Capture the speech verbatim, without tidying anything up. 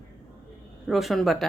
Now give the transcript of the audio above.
রসুন বাটা।